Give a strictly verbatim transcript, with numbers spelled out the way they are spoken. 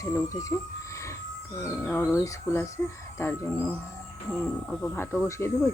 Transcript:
ছেলে উঠেছে, তো ওরও স্কুল আছে, তার জন্য অল্প ভাতও বসিয়ে দেবো।